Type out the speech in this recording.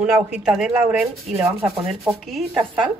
Una hojita de laurel y le vamos a poner poquita sal.